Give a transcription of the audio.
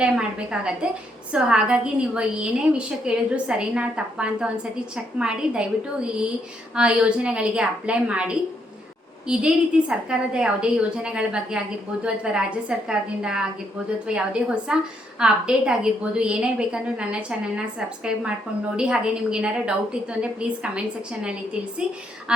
ಮಾಡಬೇಕಾಗತ್ತೆ. ಸೊ ಹಾಗಾಗಿ ನೀವು ಏನೇ ವಿಷಯ ಕೇಳಿದ್ರು ಸರಿನಾ ತಪ್ಪಾ ಅಂತ ಒಂದ್ಸತಿ ಚೆಕ್ ಮಾಡಿ ದಯವಿಟ್ಟು ಈ ಯೋಜನೆಗಳಿಗೆ ಅಪ್ಲೈ ಮಾಡಿ. ಇದೇ ರೀತಿ ಸರ್ಕಾರದ ಯಾವುದೇ ಯೋಜನೆಗಳ ಬಗ್ಗೆ ಆಗಿರ್ಬೋದು ಅಥವಾ ರಾಜ್ಯ ಸರ್ಕಾರದಿಂದ ಆಗಿರ್ಬೋದು ಅಥವಾ ಯಾವುದೇ ಹೊಸ ಅಪ್ಡೇಟ್ ಆಗಿರ್ಬೋದು, ಏನೇ ಬೇಕಂದ್ರೂ ನನ್ನ ಚಾನಲ್ನ ಸಬ್ಸ್ಕ್ರೈಬ್ ಮಾಡ್ಕೊಂಡು ನೋಡಿ. ಹಾಗೆ ನಿಮ್ಗೆ ಏನಾದ್ರು ಡೌಟ್ ಇತ್ತು ಅಂದರೆ ಪ್ಲೀಸ್ ಕಮೆಂಟ್ ಸೆಕ್ಷನಲ್ಲಿ ತಿಳಿಸಿ.